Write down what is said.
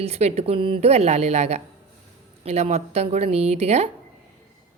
పెట్టుకుంటూ వెళ్ళాలి ఇలాగా. ఇలా మొత్తం కూడా నీట్గా.